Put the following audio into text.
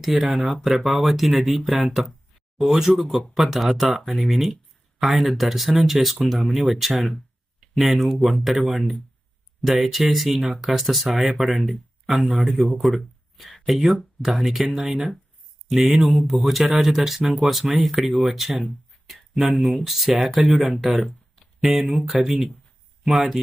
తీరాన ప్రభావతి నదీ ప్రాంతం. భోజుడు గొప్ప దాత అని విని ఆయన దర్శనం చేసుకుందామని వచ్చాను. నేను ఒంటరివాణ్ణి. దయచేసి నాకు కాస్త సాయపడండి అన్నాడు యువకుడు. అయ్యో, దానికేం నాయనా, నేను భోజరాజు దర్శనం కోసమే ఇక్కడికి వచ్చాను. నన్ను శాకల్యుడు అంటారు. నేను కవిని. మాది.